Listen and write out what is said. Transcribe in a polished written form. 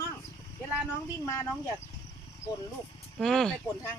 เวลาน้องวิ่งมาน้องอย่ากลลูก ไปกลทาง